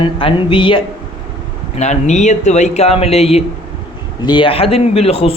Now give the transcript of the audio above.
அன்விய, நான் நீயத்து வைக்காமலேயே, லிஅஹதின் பில்.